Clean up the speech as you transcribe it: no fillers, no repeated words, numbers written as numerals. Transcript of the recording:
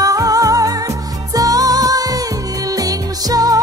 儿在岭上。